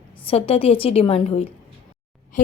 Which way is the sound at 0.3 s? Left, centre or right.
Left.